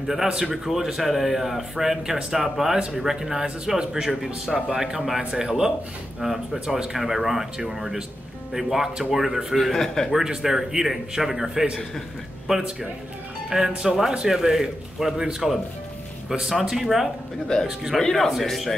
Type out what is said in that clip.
And that was super cool. Just had a friend kind of stop by, somebody recognized us. We always appreciate when people stop by, come by and say hello. But it's always kind of ironic too when they walk to order their food and we're just there eating, shoving our faces. But it's good. And so last we have a, what I believe is called a Basanti wrap. Look at that. Excuse my Weight on this pronunciation.